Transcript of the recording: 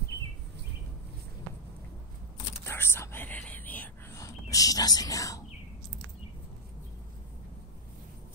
There's some hidden in here, but she doesn't know.